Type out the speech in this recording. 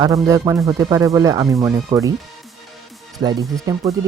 আরামদায়ক মানের হতে পারে বলে আমি মনে করি। স্লাইডিং সিস্টেম প্রতিটি।